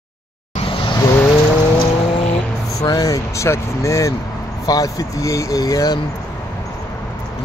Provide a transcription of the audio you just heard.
Yo, Frank checking in, 5:58 a.m.